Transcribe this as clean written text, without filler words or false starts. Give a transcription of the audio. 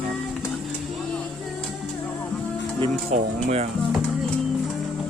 ริมโขงเมือง